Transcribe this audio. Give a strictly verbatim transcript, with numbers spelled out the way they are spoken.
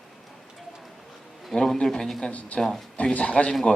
여러분들 뵈니까 진짜 되게 작아지는 것.